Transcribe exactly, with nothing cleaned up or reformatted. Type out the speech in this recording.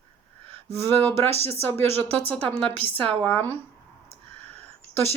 Wyobraźcie sobie, że to, co tam napisałam, to się